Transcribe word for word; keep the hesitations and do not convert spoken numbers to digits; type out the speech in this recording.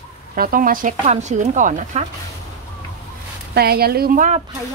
เราต้องมาเช็คความชื้นก่อนนะคะ แต่อย่าลืมว่าพ